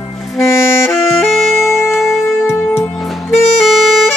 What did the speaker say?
(no speech)